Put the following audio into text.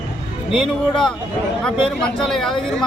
నేను కూడా, నా పేరు మంచాల యాదగిరి.